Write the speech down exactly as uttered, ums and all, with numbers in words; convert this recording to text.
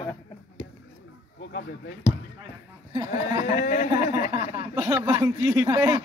Bang chi pe.